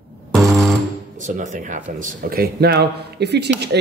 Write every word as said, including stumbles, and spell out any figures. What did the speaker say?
So nothing happens, okay? Now, if you teach a